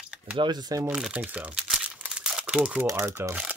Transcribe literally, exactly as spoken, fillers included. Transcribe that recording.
Is it always the same one? I think so. Cool, cool art, though.